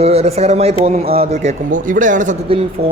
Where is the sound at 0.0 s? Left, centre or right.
Right.